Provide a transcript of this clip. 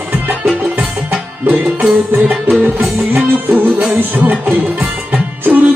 দেখতে দেখতে দিন ফুরাই সখী। চুর।